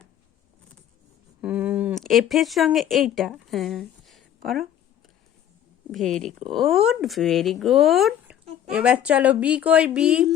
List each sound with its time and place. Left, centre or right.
1.4 s speech: centre
5.9 s speech: centre